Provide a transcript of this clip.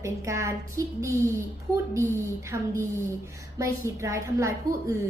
เป็นการคิดดี พูดดี ทำดี ไม่คิดร้ายทำลายผู้อื่น